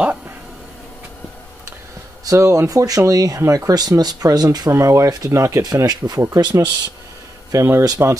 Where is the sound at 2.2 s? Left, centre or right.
Right.